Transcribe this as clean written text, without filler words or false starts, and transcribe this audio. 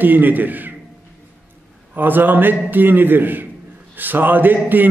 Dinidir. Azamet dinidir. Saadet dinidir.